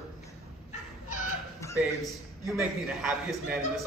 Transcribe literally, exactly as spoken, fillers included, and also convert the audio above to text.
Babes, you make me the happiest man in this